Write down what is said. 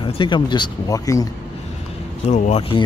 I think I'm just walking, a little walking.